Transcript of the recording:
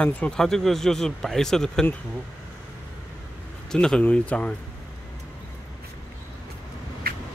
看出它这个就是白色的喷涂，真的很容易脏哎。